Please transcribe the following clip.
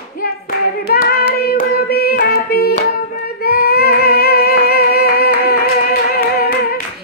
Yes, everybody will be happy over there.